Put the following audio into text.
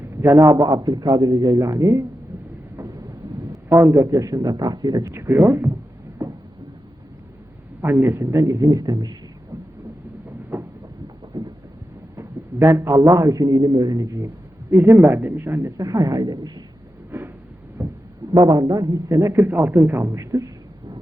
Cenab-ı Abdülkadir Geylani 14 yaşında tahsile çıkıyor. Annesinden izin istemiş. Ben Allah için ilim öğreneceğim. İzin ver demiş annesi. Hay hay demiş. Babandan hissene 40 altın kalmıştır.